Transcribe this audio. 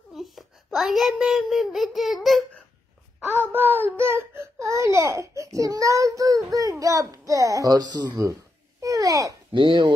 Ben yemeğimi bitirdim. Ama aldı öyle. Şimdi hırsızlık yaptı. Arsızlık. Evet. Neye?